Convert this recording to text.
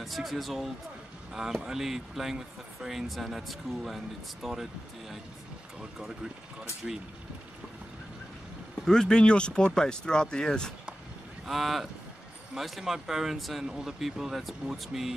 6 years old, only playing with the friends and at school, and it started, I got a dream. Who has been your support base throughout the years? Mostly my parents and all the people that supports me.